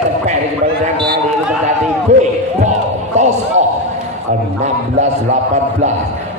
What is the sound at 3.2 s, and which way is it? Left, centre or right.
A man's voice, right.